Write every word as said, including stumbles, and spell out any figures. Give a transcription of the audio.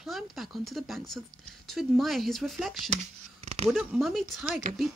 Climbed back onto the banks to admire his reflection. Wouldn't Mummy Tiger be